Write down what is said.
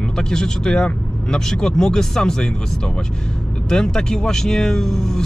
No takie rzeczy to ja na przykład mogę sam zainwestować. Ten taki właśnie.